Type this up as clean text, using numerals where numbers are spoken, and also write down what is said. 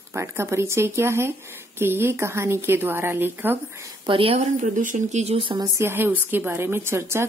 पाठ का परिचय क्या है कि ये कहानी के द्वारा लेखक पर्यावरण प्रदूषण की जो समस्या है उसके बारे में चर्चा।